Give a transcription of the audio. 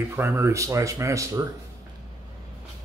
Primary slash master.